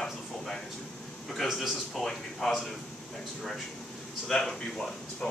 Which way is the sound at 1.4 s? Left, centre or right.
Centre.